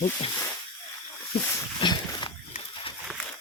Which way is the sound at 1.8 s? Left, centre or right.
Left.